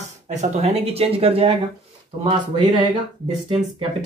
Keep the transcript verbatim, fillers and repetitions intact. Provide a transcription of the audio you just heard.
ऐसा तो है नहीं कि चेंज कर जाएगा, तो मास वही रहेगा, डिस्टेंस कैपिटल।